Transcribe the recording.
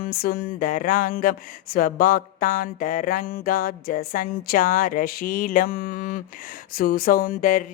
सुन्दराङ्गं स्वभक्तान्तरङ्गाब्जसञ्चारशीलं सुसौन्दर्य।